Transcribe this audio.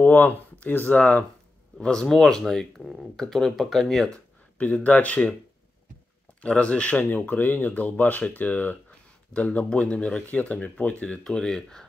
Из-за возможной, которой пока нет, передачи разрешения Украине долбашить дальнобойными ракетами по территории.